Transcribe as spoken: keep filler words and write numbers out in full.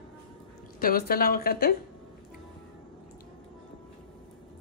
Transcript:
¿Te gusta el aguacate?